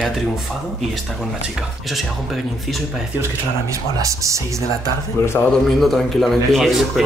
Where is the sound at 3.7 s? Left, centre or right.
Right.